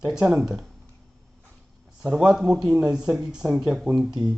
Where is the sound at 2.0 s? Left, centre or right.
Centre.